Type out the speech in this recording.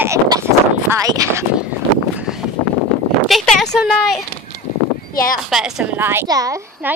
It's better sunlight. Is this better sunlight? Yeah, that's better sunlight. So, now.